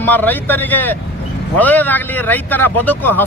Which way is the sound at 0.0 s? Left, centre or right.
Centre.